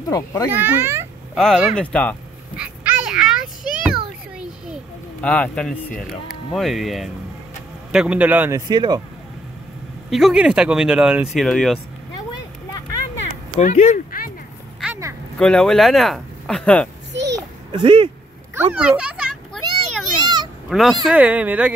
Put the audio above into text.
Otro, para que Ah, ¿dónde está? Ah, está en el cielo. Muy bien. ¿Está comiendo helado en el cielo? ¿Y con quién está comiendo helado en el cielo, Dios? La abuela Ana. ¿Con quién? Ana. Ana. ¿Con la abuela Ana? Sí. ¿Sí? ¿Cómo es esa posible? No sé, mirá que...